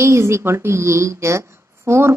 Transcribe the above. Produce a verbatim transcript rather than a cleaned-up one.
Is equal to eight, four.